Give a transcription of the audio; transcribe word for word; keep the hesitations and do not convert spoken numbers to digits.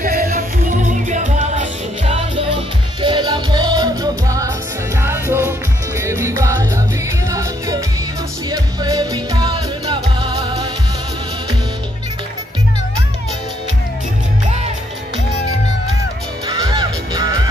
Que la cumbia va soltando, que el amor nos va sanando, que viva la vida, que viva siempre mi carnaval.